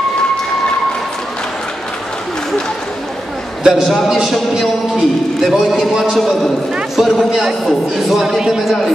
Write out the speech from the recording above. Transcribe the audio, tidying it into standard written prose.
Държавни шампионки, девойки младша възраст, първо място и златните медали.